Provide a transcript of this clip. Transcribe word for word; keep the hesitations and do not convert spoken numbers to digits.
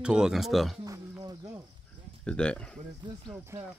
Tours and stuff. Is that? But it's this little path.